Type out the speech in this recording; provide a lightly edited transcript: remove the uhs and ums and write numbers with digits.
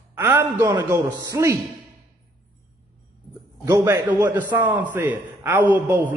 I'm going to go to sleep. Go back to what the Psalm said. I will both